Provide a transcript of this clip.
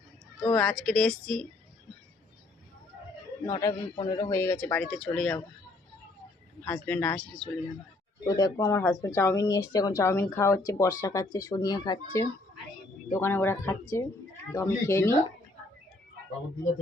তো আজকের এসছি, 9:15 হয়ে গেছে, বাড়িতে চলে যাব। হাজব্যান্ড আসলে চলে যাব। তো দেখো আমার হাজব্যান্ড চাউমিন নিয়ে এসছে, এখন চাউমিন খাওয়া হচ্ছে, বর্ষা খাচ্ছে, সোনিয়া খাচ্ছে, তো ওখানে ওরা খাচ্ছে, তো আমি খেয়ে নিই।